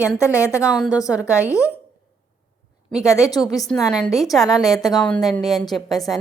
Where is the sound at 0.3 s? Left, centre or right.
Centre.